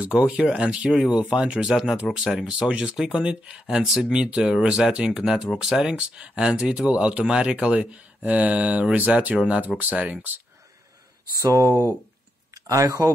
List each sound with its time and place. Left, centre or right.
0.0 s speech: right
0.3 s speech: centre
1.1 s speech: right
1.6 s speech: centre; by 10.3 s right
11.3 s speech: right